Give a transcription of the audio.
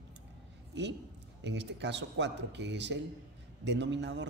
Y en este caso 4, que es el denominador.